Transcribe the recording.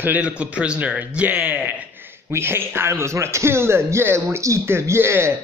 Political prisoner, yeah! We hate animals, we want to kill them, yeah, we want to eat them, yeah!